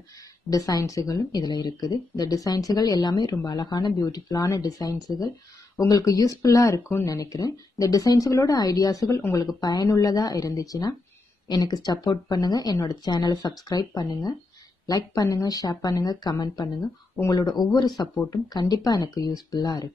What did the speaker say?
டிசைன்ஸுகளும் இதில் இருக்குது. இந்த டிசைன்ஸுகள் எல்லாமே ரொம்ப அழகான பியூட்டிஃபுல்லான டிசைன்ஸுகள், உங்களுக்கு யூஸ்ஃபுல்லாக இருக்கும்னு நினைக்கிறேன். இந்த டிசைன்ஸுகளோட ஐடியாஸுகள் உங்களுக்கு பயனுள்ளதாக இருந்துச்சுன்னா எனக்கு சப்போர்ட் பண்ணுங்கள். என்னோட சேனலை சப்ஸ்கிரைப் பண்ணுங்கள், லைக் பண்ணுங்கள், ஷேர் பண்ணுங்கள், கமெண்ட் பண்ணுங்கள். உங்களோட ஒவ்வொரு சப்போர்ட்டும் கண்டிப்பாக எனக்கு யூஸ்ஃபுல்லாக இருக்கும்.